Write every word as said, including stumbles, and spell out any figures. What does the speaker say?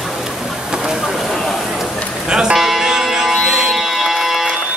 Pass goes down, and that's the game.